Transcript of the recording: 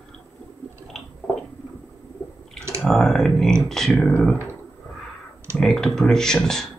I need to make the predictions.